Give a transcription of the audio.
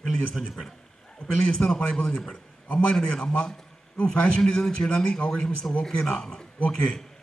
పెళ్లి చేస్తాను చెప్పాడు. పెళ్లి చేస్తే నా పని అయిపోతుందని చెప్పాడు. అమ్మాయిని అడిగాను, అమ్మ నువ్వు ఫ్యాషన్ డిజైనింగ్ చేయడానికి అవకాశం ఇస్తే ఓకేనా అన్న. ఓకే.